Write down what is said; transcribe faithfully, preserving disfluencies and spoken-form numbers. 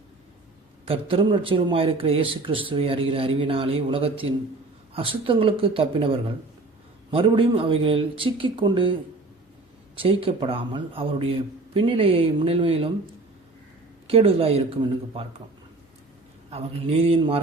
கர்த்தரும் இரட்சகருமாயிருக்கிற இயேசு கிறிஸ்துவை அறிகிற அறிவினாலே உலகத்தின் அசுத்தங்களுக்கு தப்பினவர்கள் மறுபடியும் அவைகளில் சிக்கிக்கொண்டு ஜெயிக்கப்படாமல் அவருடைய பின்னிலையை முன்னிலையிலும் கேடுதலாக இருக்கும் என்று பார்க்கிறோம். அவர்கள் நீதியின்.